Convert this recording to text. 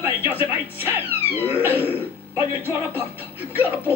Meglio se vai insieme! Voglio il tuo rapporto! Capo!